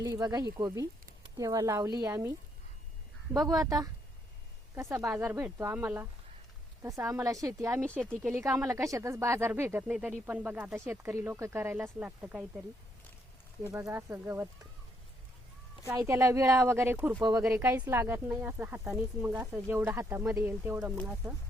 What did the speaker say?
बघा ही कोबी तेव्हा लावली आम्ही. बघू आता कसा बाजार भेटतो आम्हाला. तसं आम्हाला शेती, आम्ही शेती केली का आम्हाला कशातच बाजार भेटत नाही, तरी पण बघा आता शेतकरी लोक करायलाच लागतं काहीतरी. हे बघा असं गवत, काही त्याला विळा वगैरे खुरपं वगैरे काहीच लागत नाही, असं हातानेच मग असं जेवढं हातामध्ये येईल तेवढं मग असं.